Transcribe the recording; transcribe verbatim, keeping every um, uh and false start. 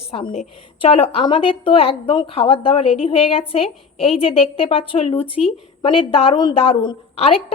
সামনে। চলো, আমাদের তো একদম খাবার দাবার রেডি হয়ে গেছে। এই যে দেখতে পাচ্ছ লুচি, মানে দারুণ দারুণ। আরেকটা।